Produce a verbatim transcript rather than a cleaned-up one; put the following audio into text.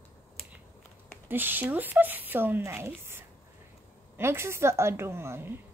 The shoes are so nice. Next is the other one.